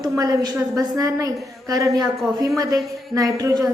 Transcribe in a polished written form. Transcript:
तुम्हाला विश्वास बसणार नाही, कारण या कॉफीमध्ये नायट्रोजन.